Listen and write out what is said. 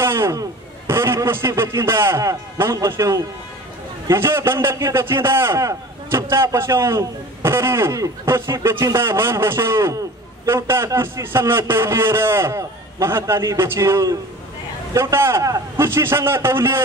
फेरि कोशी बेचिँदा मौन बस्यौँ। हिजो गण्डकी बेचिँदा चुपचाप बस्यौँ, फेरि कोशी बेचिँदा मौन बस्यौँ। एउटा कुर्सीसँग तौलिएर महाकाली बेचियो, एउटा कुर्सीसँग तौलिएर।